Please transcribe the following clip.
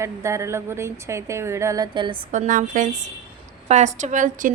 ధరల గురించి అయితే వీడియోలో తెలుసుకుందాం friends. First of all చిన్న.